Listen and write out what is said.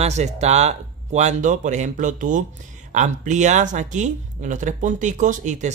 Está cuando, por ejemplo, tú amplías aquí en los tres punticos y te